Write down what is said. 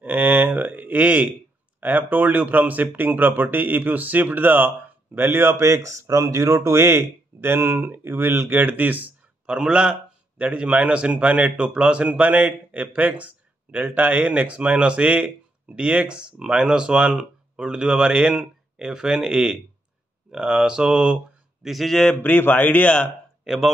A, I have told you from shifting property, if you shift the value of x from 0 to a, then you will get this formula, that is minus infinite to plus infinite fx delta n x minus a dx minus 1 whole to the power n fn a. So this is a brief idea about.